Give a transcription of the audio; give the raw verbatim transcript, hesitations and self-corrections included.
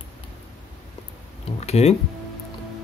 Ok.